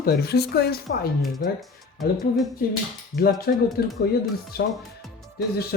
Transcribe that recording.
Super, wszystko jest fajnie, tak? Ale powiedzcie mi, dlaczego tylko jeden strzał? To jest jeszcze